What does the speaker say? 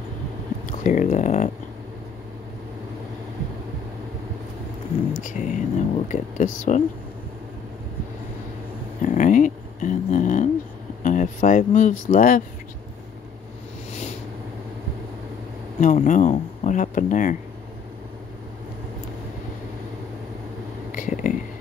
Clear that. Okay, and then we'll get this one. All right, and then I have 5 moves left. Oh no, what happened there? Okay.